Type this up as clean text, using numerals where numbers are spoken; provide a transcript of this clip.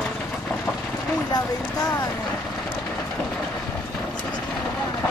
Uy, la ventana.